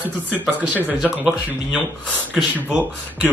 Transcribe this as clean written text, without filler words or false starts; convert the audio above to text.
Tout de suite parce que je sais que vous allez dire qu'on voit que je suis mignon, que je suis beau, que